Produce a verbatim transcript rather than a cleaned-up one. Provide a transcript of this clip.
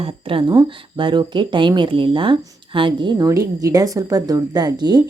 ಹತ್ರನೂ ಬರೋಕೆ ಟೈಮ್ ಇರಲಿಲ್ಲ. ಹಾಗೆ ನೋಡಿ, ಗಿಡ ಸ್ವಲ್ಪ ದೊಡ್ಡದಾಗಿ.